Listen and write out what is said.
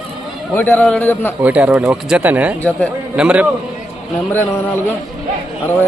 1.62 చెప్తున్నా. 1.60. ఒక జతనే? జతే. నెంబర్ చెప్పు. నెంబర్ 84 60.